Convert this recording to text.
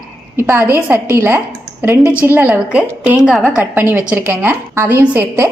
இப்போ அதே சட்டியில் 2 சில்லு அளவுக்கு தேங்காவை கட் பண்ணி வச்சுருக்கேங்க. அதையும் சேர்த்து